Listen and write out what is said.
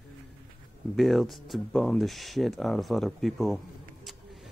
Built to bomb the shit out of other people.